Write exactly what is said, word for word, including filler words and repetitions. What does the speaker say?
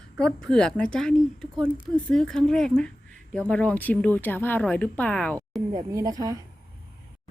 รสเผือกนะจ้านี่ทุกคนเพิ่งซื้อครั้งแรกนะ เดี๋ยวมาลองชิมดูจ้าว่าอร่อยหรือเปล่า เป็นแบบนี้นะคะ